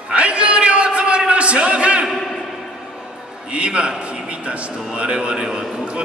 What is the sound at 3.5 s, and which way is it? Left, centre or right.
A man's voice, right.